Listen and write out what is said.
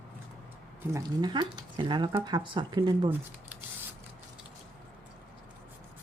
ทำแบบนี้นะคะ เสร็จแล้วเราก็พับสอดขึ้นด้านบน